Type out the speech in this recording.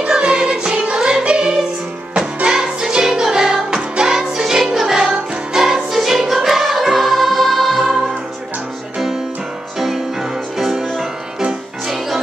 And a jingling beat. That's the jingle bell, that's the jingle bell, that's the jingle bell rock. Introduction. Jingle, jingle. Jingle.